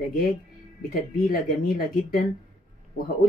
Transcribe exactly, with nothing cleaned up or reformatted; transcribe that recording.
دجاج بتتبيلة جميلة جدا، وهقول.